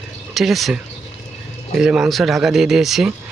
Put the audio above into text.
ঠিক আছে, এই যে মাংস ঢাকা দিয়ে দিয়েছি।